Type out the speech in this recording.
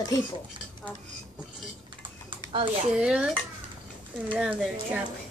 The people. Oh yeah. Another drop.